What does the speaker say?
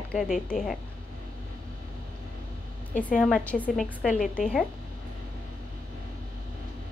कर देते हैं। इसे हम अच्छे से मिक्स कर लेते हैं।